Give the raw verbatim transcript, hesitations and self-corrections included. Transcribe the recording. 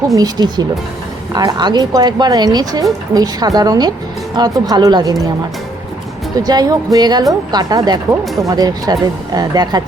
খুব মিষ্টি ছিল। আর আগে কয়েকবার এনেছে ওই সাদা রঙের, তো ভালো লাগেনি আমার। তো যাই হোক, হয়ে গেল কাটা। দেখো তোমাদের সাথে দেখাচ্ছি।